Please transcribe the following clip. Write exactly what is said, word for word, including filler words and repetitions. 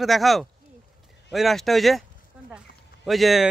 দেখাও ওই নাচটা, ওই যে ওই যে।